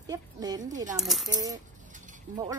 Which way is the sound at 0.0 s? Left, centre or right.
Centre.